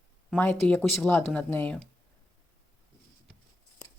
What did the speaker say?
Маєте якусь владу над нею.